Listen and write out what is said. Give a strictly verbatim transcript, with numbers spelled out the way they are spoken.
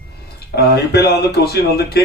இப்பெல்லாம் வந்து கொஸ்டின் வந்து.